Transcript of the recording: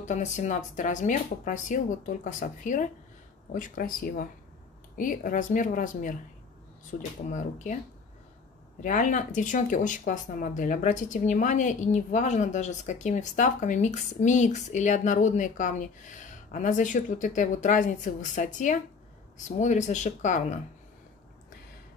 На 17 размер попросил вот только сапфиры. Очень красиво. И размер в размер, судя по моей руке. Реально, девчонки, очень классная модель. Обратите внимание, и неважно даже с какими вставками, микс или однородные камни. Она за счет вот этой вот разницы в высоте смотрится шикарно.